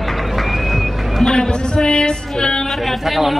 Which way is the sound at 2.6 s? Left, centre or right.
Centre.